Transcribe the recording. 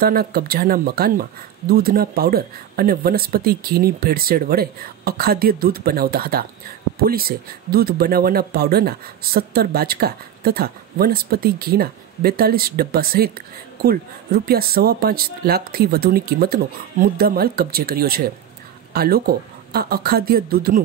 પોતાના કબજાના મકાનમાં દૂધના પાવડર અને વનસ્પતિ ઘીની ભેળસેળ વડે અખાદ્ય દૂધ બનાવતા હતા. પોલીસે દૂધ બનાવવાના પાવડરના 17 બાચકા તથા વનસ્પતિ ઘીના 42 ડબ્બા સહિત કુલ રૂપિયા 5.25 લાખથી વધુની કિંમતનો મુદ્દામાલ કબજે કર્યો છે. આ લોકો આ અખાદ્ય દૂધનું